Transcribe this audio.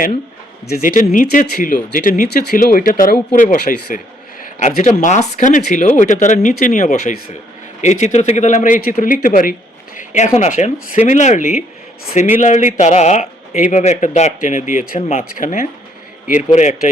যে যেটা নিচে ছিল ওইটা তারা উপরে বসাইছে, আর যেটা মাঝখানে ছিল ওইটা তারা নিচে নিয়ে বসাইছে। এই চিত্র থেকে তাহলে আমরা এই চিত্র লিখতে পারি। এখন আসেন, সিমিলারলি তারা এইভাবে একটা দাগ টেনে দিয়েছেন মাঝখানে, এরপরে একটা।